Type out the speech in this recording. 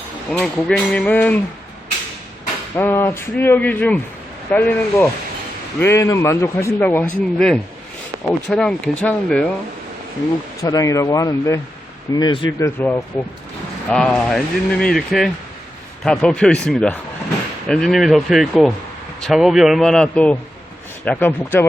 오늘 고객님은 출력이 좀 딸리는 거 외에는 만족하신다고 하시는데, 차량 괜찮은데요. 중국 차량이라고 하는데 국내에 수입돼 들어왔고, 엔진룸이 이렇게 다 덮여 있습니다. 엔진룸이 덮여 있고 작업이 얼마나 또 약간 복잡.